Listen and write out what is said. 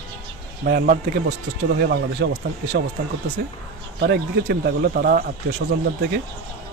Myanmar থেকে বস্তুচ্যুত হয়ে বাংলাদেশে এসে অবস্থান করতেছে। তারা একদিকে চিন্তা করলে তারা আত্মীয় স্বজনদের থেকে।